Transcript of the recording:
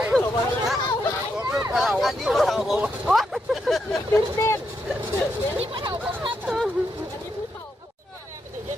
อันนี้พ่อเฒ่าผม ตื่นเต้น อันนี้พ่อเฒ่าผมครับ อันนี้ผู้เฒ่า